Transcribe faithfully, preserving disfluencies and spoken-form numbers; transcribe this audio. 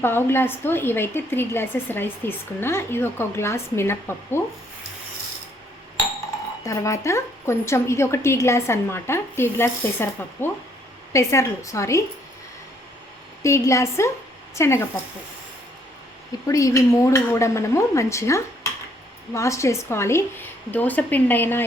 పావు గ్లాస్తో ఇవైతే three glasses rice తీసుకున్నా. ఇది ఒక గ్లాస్ మినప్పప్పు, తర్వాత కొంచెం ఇది ఒక టీ గ్లాస్ అనమాట. టీ గ్లాస్ పెసరపప్పు, పెసర్లు sorry, tea glass శనగపప్పు. ఇప్పుడు ఇవి మూడు కూడా మనము మంచిగా వాష్ చేసుకోవాలి. దోశ పిండి అయినా.